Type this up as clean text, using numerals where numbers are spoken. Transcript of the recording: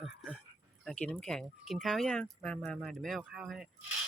อ่ะกินน้ำแข็ง กินข้าวยัง มามามาเดี๋ยวแม่เอาข้าวให้